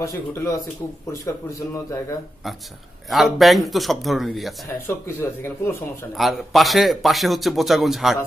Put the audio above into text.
পাশে হোটেলও আছে, খুব পরিষ্কার পরিচ্ছন্ন জায়গা। আচ্ছা, আর ব্যাংক তো সব ধরনেরই আছে। হ্যাঁ, সবকিছু আছে এখানে, কোনো সমস্যা নেই। আর পাশে পাশে হচ্ছে বোচাগঞ্জ হাট।